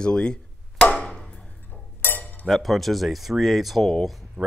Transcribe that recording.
Easily. That punches a 3/8 hole.